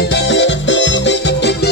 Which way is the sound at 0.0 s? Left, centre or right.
Left.